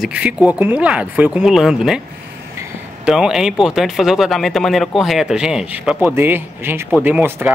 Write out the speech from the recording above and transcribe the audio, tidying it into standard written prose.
Que ficou acumulado, foi acumulando, né? Então é importante fazer o tratamento da maneira correta, gente, para a gente poder mostrar.